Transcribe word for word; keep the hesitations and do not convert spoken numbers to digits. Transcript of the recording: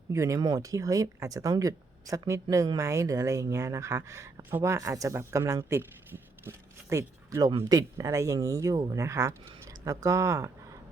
อยู่ในโหมดที่เฮ้ยอาจจะต้องหยุดสักนิดนึงไหมหรืออะไรอย่างเงี้ยนะคะ เพราะว่าอาจจะแบบกำลังติด ติดหล่มติดอะไรอย่างนี้อยู่นะคะ แล้วก็